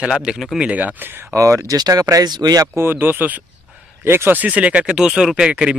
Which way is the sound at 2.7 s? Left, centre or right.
Right.